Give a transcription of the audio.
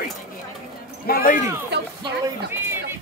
My lady. My lady.